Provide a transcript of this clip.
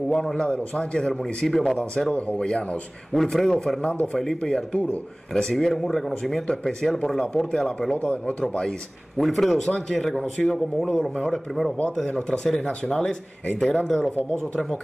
Cubano es la de los Sánchez del municipio matancero de Jovellanos. Wilfredo, Fernando, Felipe y Arturo recibieron un reconocimiento especial por el aporte a la pelota de nuestro país. Wilfredo Sánchez, reconocido como uno de los mejores primeros bates de nuestras series nacionales e integrante de los famosos Tres Mosqueteros.